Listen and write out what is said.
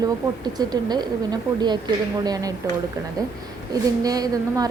ഉലുവ പൊട്ടിച്ചിട്ടുണ്ട്. ഇത് പിന്നെ പൊടിയാക്കിയതും കൂടിയാണ് ഇട്ട് കൊടുക്കുന്നത്. ഇതിന്റെ ഇതൊന്ന്.